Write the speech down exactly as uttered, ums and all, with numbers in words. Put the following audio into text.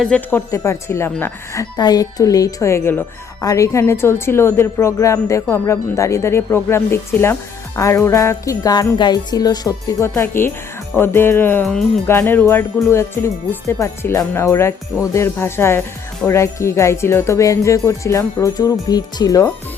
করতে পারছিলাম না, তাই একটু লেট হয়ে গেল। আর এখানে চলছিল ওদের প্রোগ্রাম, দেখো আমরা দাঁড়িয়ে দাঁড়িয়ে প্রোগ্রাম দেখছিলাম। আর ওরা কি গান গাইছিল, সত্যি কথা কি ওদের গানের ওয়ার্ডগুলো অ্যাকচুয়ালি বুঝতে পারছিলাম না, ওরা ওদের ভাষায় ওরা কি গাইছিল। তবে এনজয় করছিলাম, প্রচুর ভিড় ছিল।